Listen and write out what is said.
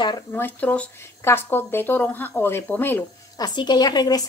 Nuestros cascos de toronja o de pomelo. Así que ya regresamos.